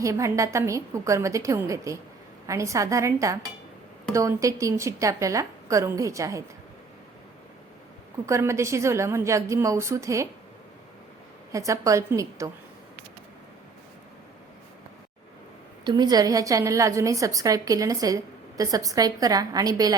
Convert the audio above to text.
हे भांडं आता मी कुकरमध्ये ठेवून घेते आणि साधारणतः 2 ते 3 शिट्ट्या आपल्याला करून घ्यायच्या आहेत. कुकरमध्ये शिजवलं म्हणजे अगदी मऊसूत ह्याचा पल्प निघतो. तुम्ही जर ह्या चॅनलला अजूनही सबस्क्राईब केलं नसेल तर सबस्क्राईब करा आणि बेल.